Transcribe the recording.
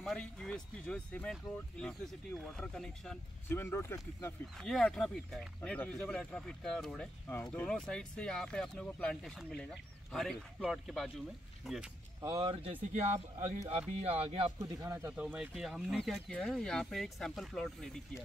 हमारी यूएसपी जो है cement road, electricity, water connection. Cement road का कितना फीट? ये 18 फीट का है, net usable 18 feet का रोड है। दोनों साइड से यहाँ पे अपने को प्लांटेशन मिलेगा हर एक प्लॉट के बाजू में। और जैसे कि आप अभी आगे आपको दिखाना चाहता हूँ मैं कि हमने क्या किया है, यहाँ पे एक sample plot ready किया है।